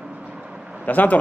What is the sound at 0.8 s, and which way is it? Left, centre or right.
Speech, left.